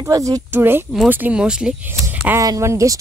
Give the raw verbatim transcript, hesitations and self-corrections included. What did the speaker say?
That was it today, mostly mostly and one guest.